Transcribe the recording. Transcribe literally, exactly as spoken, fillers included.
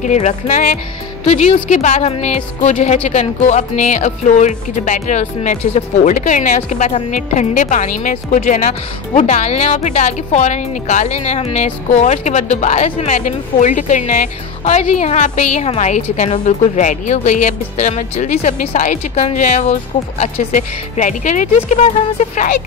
के लिए रखना है। तो जी उसके बाद हमने इसको जो है चिकन को अपने फ्लोर की जो बैटर है उसमें अच्छे से फोल्ड करना है। उसके बाद हमने ठंडे पानी में इसको जो है ना वो डालना है और फिर डाल के फ़ौरन ही निकाल लेना है हमने इसको। और उसके बाद दोबारा से मैदे में फोल्ड करना है। और जी यहाँ पे ये हमारी चिकन वो बिल्कुल रेडी हो गई है। अब इस तरह मैं जल्दी से अपनी सारी चिकन जो है वो उसको अच्छे से रेडी कर लेती हूँ। उसके बाद हम उसे फ्राई।